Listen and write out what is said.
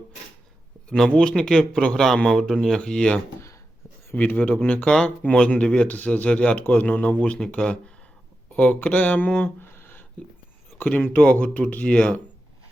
Навушники, програма до них є від виробника. Можна дивитися заряд кожного навушника окремо. Крім того, тут є.